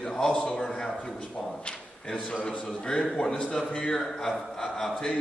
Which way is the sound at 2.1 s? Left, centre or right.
Centre.